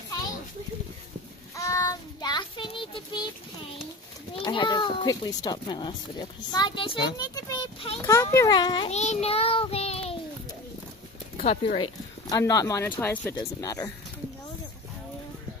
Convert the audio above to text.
Paint. That one need to be paint. I had to quickly stop my last video because But this one need to be painted. Copyright. We know, babe. Copyright. I'm not monetized, but it doesn't matter.